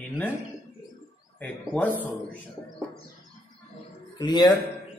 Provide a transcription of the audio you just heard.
In aqueous solution. Clear?